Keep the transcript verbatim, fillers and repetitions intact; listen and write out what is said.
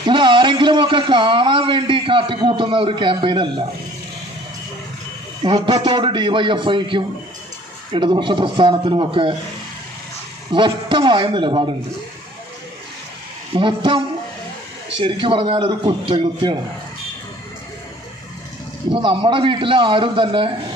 ഇത് ആരെങ്കിലുമൊക്കെ കാണാൻ വേണ്ടി കാട്ടിക്കൂട്ടുന്ന ഒരു ക്യാമ്പയിനല്ല. യുദ്ധത്തോട് ഡിവൈഎഫ്ഐക്കും ഇടതുപക്ഷ പ്രസ്ഥാനത്തിനുമൊക്കെ വ്യക്തമായ നിലപാടുണ്ട്. യുദ്ധം ശരിക്കു പറഞ്ഞാൽ ഒരു കുറ്റകൃത്യമാണ്. ഇപ്പൊ നമ്മുടെ വീട്ടിലെ ആരും തന്നെ.